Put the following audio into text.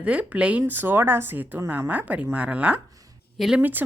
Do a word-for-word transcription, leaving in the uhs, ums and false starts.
இது plain soda சேர்த்தும் நாம் பரிமாறலாம். எலுமிச்சை.